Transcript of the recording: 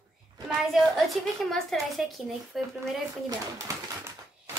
Mas eu tive que mostrar esse aqui, né? Que foi o primeiro iPhone dela.